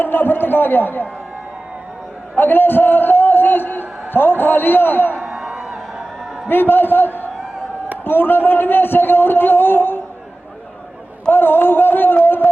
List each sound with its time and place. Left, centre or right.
0.0 s a man's voice: left
2.3 s a man's voice: left
5.3 s a sound: centre
6.5 s a man's voice: left
11.3 s a man's voice: left